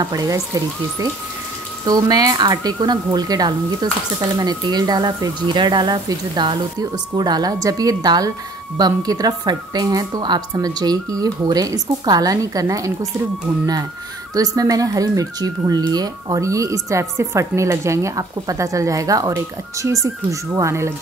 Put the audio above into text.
पड़ेगा इस तरीके से। तो मैं आटे को ना घोल के डालूंगी। तो सबसे पहले मैंने तेल डाला, फिर जीरा डाला, फिर जो दाल होती है उसको डाला। जब ये दाल बम की तरफ फटते हैं तो आप समझ जाइए कि ये हो रहे हैं। इसको काला नहीं करना है, इनको सिर्फ भूनना है। तो इसमें मैंने हरी मिर्ची भून ली है और ये इस टाइप से फटने लग जाएंगे, आपको पता चल जाएगा और एक अच्छी सी खुशबू आने लग।